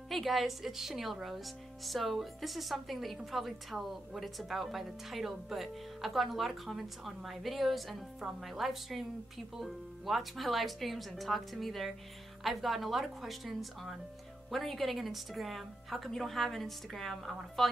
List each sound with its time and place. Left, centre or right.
0.1 s speech: centre